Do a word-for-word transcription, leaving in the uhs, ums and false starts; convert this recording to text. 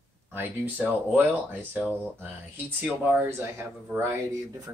I do sell oil. I sell uh, heat seal bars. I have a variety of different